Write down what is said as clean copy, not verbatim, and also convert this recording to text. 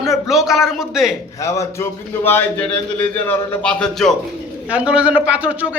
আপনার ব্লু কালারের মধ্যে। হ্যাঁ ভাই, চোখ কিন্তু ভাই যেটা কিন্তু লেজেন্ড আর হলো পাথর চোখ। অ্যান্ডোলেজেন্ট পাথর চোখ।